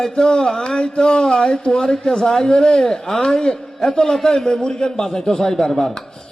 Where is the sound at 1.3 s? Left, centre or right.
Left.